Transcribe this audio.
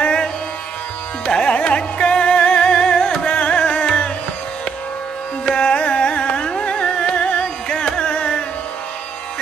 Da.